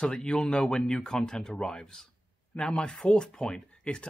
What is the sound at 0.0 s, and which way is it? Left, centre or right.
Speech, centre.